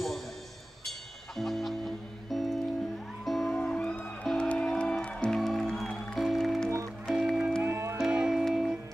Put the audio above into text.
All guys.